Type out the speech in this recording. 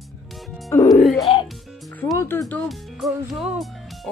Що ти там казав?